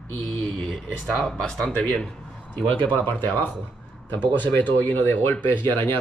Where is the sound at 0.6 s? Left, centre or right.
Centre.